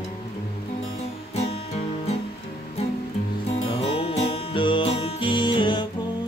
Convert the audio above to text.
Đầu đường chia phôi.